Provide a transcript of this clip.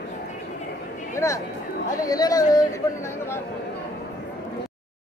என்ன? அதுல இலையில இது பண்ணு.